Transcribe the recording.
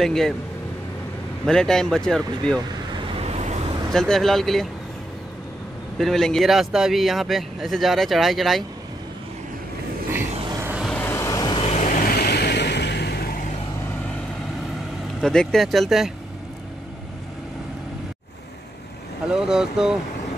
लेंगे, भले टाइम बचे और कुछ भी हो। चलते हैं फ़िलहाल के लिए, फिर मिलेंगे। ये रास्ता अभी यहाँ पे ऐसे जा रहा है चढ़ाई चढ़ाई। तो देखते हैं, चलते हैं। हेलो दोस्तों,